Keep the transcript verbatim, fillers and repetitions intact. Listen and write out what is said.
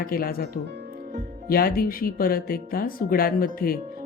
केला जातो. या दिवशी परत एकदा सुगडांमध्ये.